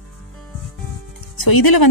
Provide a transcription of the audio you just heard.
so இதில் வந்து